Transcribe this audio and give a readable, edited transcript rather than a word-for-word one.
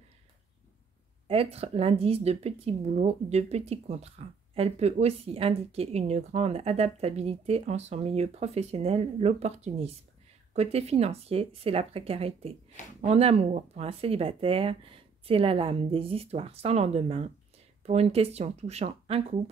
Être l'indice de petits boulots, de petits contrats. Elle peut aussi indiquer une grande adaptabilité en son milieu professionnel, l'opportunisme. Côté financier, c'est la précarité. En amour, pour un célibataire, c'est la lame des histoires sans lendemain. Pour une question touchant un couple,